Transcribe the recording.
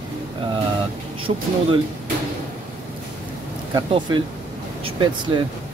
Schupfnudeln, Kartoffel, Spätzle.